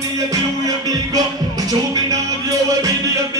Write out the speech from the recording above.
Everywhere big up. Chubby now you every day.